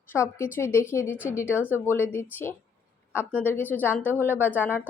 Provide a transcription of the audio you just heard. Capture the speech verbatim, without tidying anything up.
সব কিছুই দেখিয়ে দিচ্ছি, ডিটেলসে বলে দিচ্ছি। আপনাদের কিছু জানতে হলে বা জানার।